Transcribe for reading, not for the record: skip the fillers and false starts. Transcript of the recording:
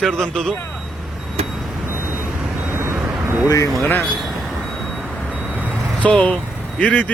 ಸೇರಿದಂಥದ್ದು. ಗೋಳಿ ಮಗನೇ. ಸೊ ಈ ರೀತಿ.